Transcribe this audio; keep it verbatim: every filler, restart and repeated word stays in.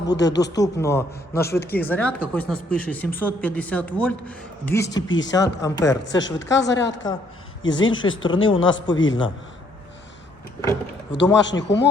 Буде доступно на швидких зарядках. Ось нас пише сімсот п'ятдесят вольт, двісті п'ятдесят ампер. Це швидка зарядка, і з іншої сторони у нас повільна. В домашніх умовах.